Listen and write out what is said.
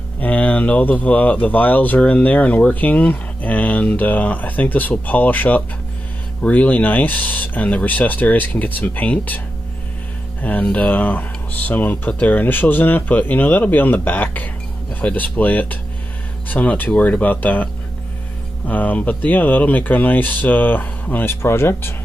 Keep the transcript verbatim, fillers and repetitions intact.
And all the, uh, the vials are in there and working, and uh, I think this will polish up really nice, and the recessed areas can get some paint. And uh, someone put their initials in it, but you know, that'll be on the back if I display it, so I'm not too worried about that. Um, but yeah, that'll make a nice, uh, a nice project.